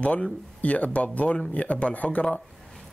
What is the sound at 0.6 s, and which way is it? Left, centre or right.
A man's voice, left.